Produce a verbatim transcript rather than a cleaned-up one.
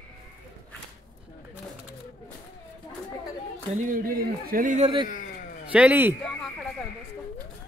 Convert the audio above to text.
शैली का वीडियो लेना। शैली इधर देख। शैली। खड़ा कर दो उसको।